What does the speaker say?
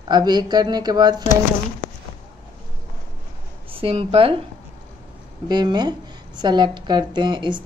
अब ये करने के बाद फ्रेंड हम सिंपल वे में सेलेक्ट करते हैं इस।